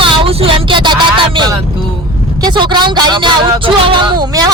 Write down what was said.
આવું છું એમ કહેતા હતા તમે. પરંતુ કે છોકરા હું ગાડીને આવું જ છું હવે હું મેં.